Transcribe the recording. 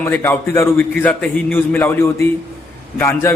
गावठी दारू विकली जाते ही न्यूज मी लावली होती. गांजा.